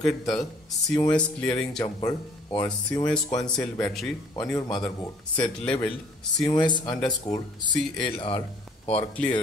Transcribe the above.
Locate the CMOS clearing jumper or CMOS coin cell battery on your motherboard. Set label CMOS underscore CLR or clear.